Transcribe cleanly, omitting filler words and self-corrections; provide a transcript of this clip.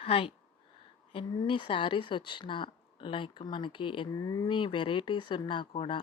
Hi. ఎన్ని శారీస్ వచ్చినా, like మనకి ఎన్ని వెరైటీస్ ఉన్నా కూడా.